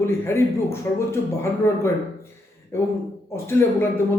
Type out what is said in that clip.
বলি, Harry Brook সর্বোচ্চ 52 run করেন এবং অস্ট্রেলিয়া বোলারদের মধ্যে।